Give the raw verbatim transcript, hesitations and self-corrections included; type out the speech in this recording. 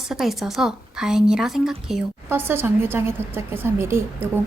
버스가 있어서 다행이라 생각해요. 버스 정류장에 도착해서 미리 요금.